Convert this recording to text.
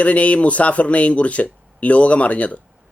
നെയും മുസാഫിറിനെയും കുറിച്ച് ലോകമറിഞ്ഞത്.